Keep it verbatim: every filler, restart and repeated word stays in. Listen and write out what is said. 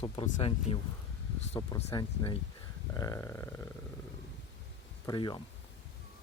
сто відсотків, стопроцентний е, прийом.